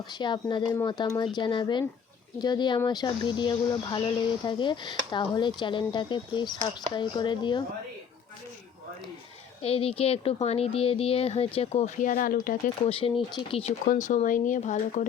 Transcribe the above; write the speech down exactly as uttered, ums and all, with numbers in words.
বক্সে আপনাদের মতামত জানাবেন। যদি আমার সব ভিডিওগুলো ভালো লেগে থাকে তাহলে চ্যানেলটাকে প্লিজ সাবস্ক্রাইব করে দিও। এইদিকে একটু পানি দিয়ে দিয়ে হচ্ছে কফি আর আলুটাকে কষে নিচ্ছি কিছুক্ষণ সময় নিয়ে ভালো করে।